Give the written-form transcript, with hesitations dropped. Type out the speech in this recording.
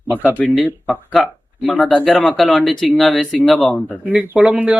మక్క పిండి పక్క మన దగ్గర మక్కలు వండించి ఇంకా వేసి ఇంకా బాగుంటది. మీకు పొలం ఉంది.